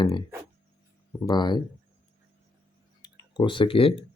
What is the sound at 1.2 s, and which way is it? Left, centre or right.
Speech, centre.